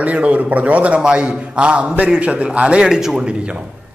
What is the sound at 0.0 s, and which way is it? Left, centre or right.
A man's voice, right.